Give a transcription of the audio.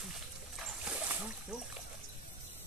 Tuh.